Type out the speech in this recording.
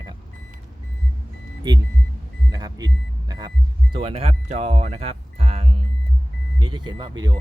นะครับ in นะครับ in นะครับ ส่วนนะครับจอนะครับทาง นี้จะเขียนว่า video.